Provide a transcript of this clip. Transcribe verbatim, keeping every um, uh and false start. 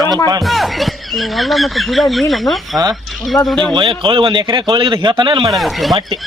ಹೊಲ ಮತ್ತೆ ದುಡ ನೀನನು? ಹಾ. ಹೊಲ ದುಡ. ಈ ಒಯ ಕೌಳಿ ಒಂದ್ ಎಕರೆ ಕೌಳಿಗೆ ಹೇಳ್ತಾನೆ ಏನ್ ಮಾಡ ಮಟ್ಟಿ.